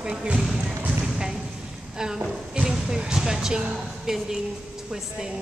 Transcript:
Right here we go. Okay. It includes stretching, bending, twisting.